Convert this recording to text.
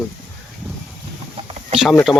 সামনেটা।